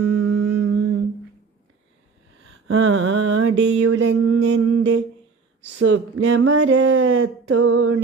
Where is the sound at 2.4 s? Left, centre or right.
Right.